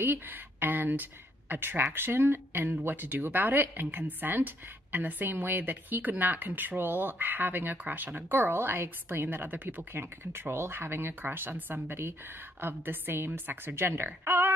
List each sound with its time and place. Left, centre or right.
0.0 s a woman's voice: right